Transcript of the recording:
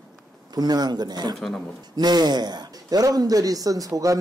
분명한 거네요. 그럼 저는 뭐. 네. 여러분들이 쓴 소감.